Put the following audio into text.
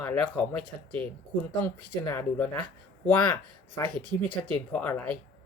แล้วเขาไม่ชัดเจน คุณต้องพิจารณาดูแล้วนะ ว่าสาเหตุที่ไม่ชัดเจนเพราะอะไร